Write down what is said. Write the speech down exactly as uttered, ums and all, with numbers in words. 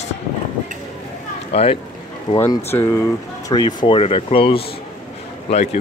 All right, one, two, three, four that are closed. Like you.